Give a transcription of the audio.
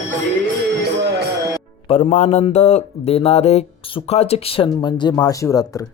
परमानंद देणारे सुखाचे क्षण म्हणजे महाशिवरात्र.